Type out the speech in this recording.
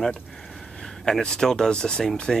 It, and it still does the same thing.